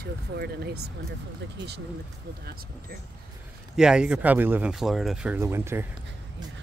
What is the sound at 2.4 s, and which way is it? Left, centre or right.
Speech, right.